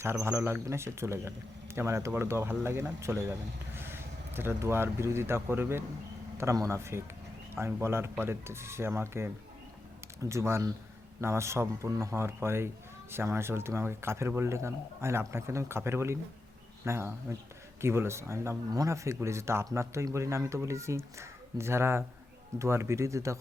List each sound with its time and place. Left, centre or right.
0.0 s speech: right
18.7 s speech: right